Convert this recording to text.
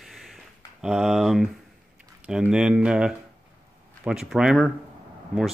And then a bunch of primer, more